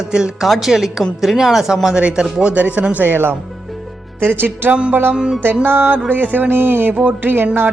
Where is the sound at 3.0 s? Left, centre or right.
Right.